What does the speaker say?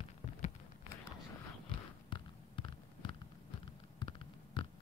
Gracias, compañero.